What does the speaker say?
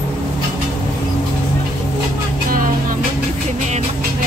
Kalau ngambek di sini enak.